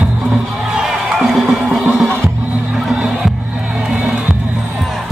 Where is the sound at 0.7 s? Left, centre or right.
Centre.